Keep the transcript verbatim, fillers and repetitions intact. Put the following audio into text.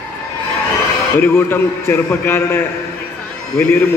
ഒരു കൂട്ടം ചെറുപ്പക്കാരുടെ വലിയൊരു.